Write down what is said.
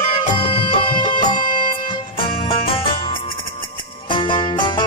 (no speech)